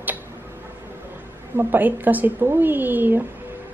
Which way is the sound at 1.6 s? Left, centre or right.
Right.